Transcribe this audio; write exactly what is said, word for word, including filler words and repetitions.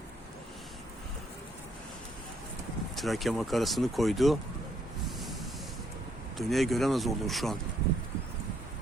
Trakya makarasını koydu. Döneyi göremez oldum şu an.